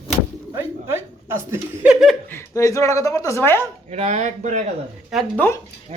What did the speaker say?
এই এই আস্তে। তো এই জোড়াটা কত পড়তেছে ভাইয়া? এটা একবার 1000। একদম।